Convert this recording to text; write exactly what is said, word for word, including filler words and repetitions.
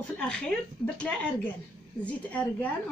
وفي الأخير درت لها أركان، زيت أركان.